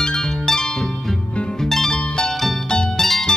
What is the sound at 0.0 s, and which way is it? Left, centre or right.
Music, centre.